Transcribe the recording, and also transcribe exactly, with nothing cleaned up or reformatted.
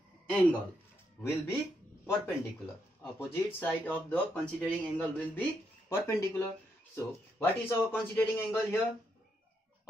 Angle will be perpendicular. Opposite side of the considering angle will be perpendicular. So what is our considering angle here?